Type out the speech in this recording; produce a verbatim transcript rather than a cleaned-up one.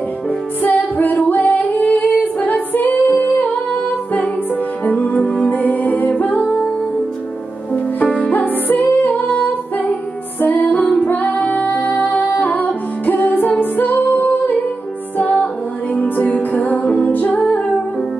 Separate ways, but I see your face in the mirror. I see your face and I'm proud, 'cause I'm slowly starting to conjure.